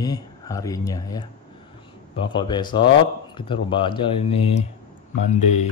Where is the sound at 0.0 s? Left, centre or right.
Centre.